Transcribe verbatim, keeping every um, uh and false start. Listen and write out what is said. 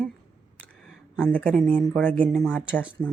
అందుకని నేను కూడా గిన్నె మార్చేస్తున్నాను.